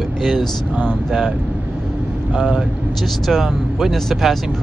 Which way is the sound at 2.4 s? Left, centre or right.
Centre.